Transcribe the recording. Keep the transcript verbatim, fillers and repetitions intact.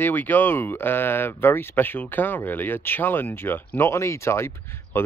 Here we go, uh, very special car really, a Challenger, not an E-Type.